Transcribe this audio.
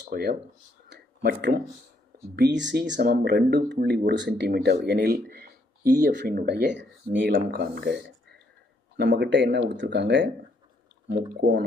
Square மற்றும் BC சமம் 2.1 centimetre எனில் EFினுடைய நீளம் காண்க. நம்மக்கிட்ட என்ன கொடுத்துருக்காங்க? முக்கோணம்.